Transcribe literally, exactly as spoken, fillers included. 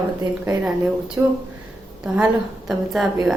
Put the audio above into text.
કર્યા ને એવું છું. તો હાલો, તમે ચા પીવા.